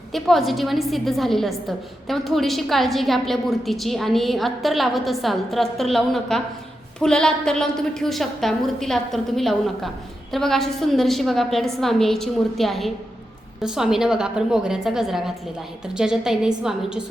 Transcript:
ते पॉझिटिव्ह आणि सिद्ध झालेलं असतं. त्यामुळे थोडीशी काळजी घ्या आपल्या मूर्तीची. आणि अत्तर लावत असाल तर अत्तर लावू नका. फुलाला अत्तर लावून तुम्ही ठेवू शकता, मूर्तीला अत्तर तुम्ही लावू नका. तर बघा अशी सुंदरशी बघा आपल्याकडे स्वामी आईची मूर्ती आहे. तर स्वामींना बघा आपण मोगऱ्याचा गजरा घातलेला आहे. तर ज्या ज्या ताईंना स्वामींची.